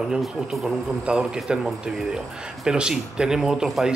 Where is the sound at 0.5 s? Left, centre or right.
Centre.